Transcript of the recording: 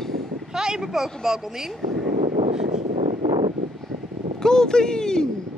Ga in mijn Pokéball, Goldeen. Goldeen!